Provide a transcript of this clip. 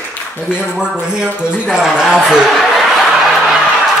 Have you ever worked with him? Because he got on the outfit.